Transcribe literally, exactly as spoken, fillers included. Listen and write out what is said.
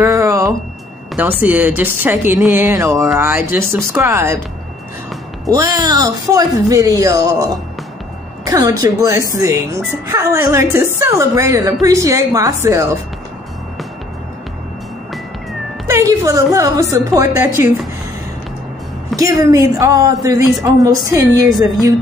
Girl, don't see it just checking in or I just subscribed. Well, fourth video, count your blessings. How I learned to celebrate and appreciate myself. Thank you for the love and support that you've given me all through these almost ten years of YouTube.